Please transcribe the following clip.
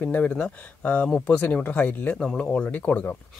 പിന്നെ വരുന്ന 30 സെൻറ്റിമീറ്റർ ഹൈറ്റിൽ നമ്മൾ ഓൾറെഡി കൊടുക്കണം.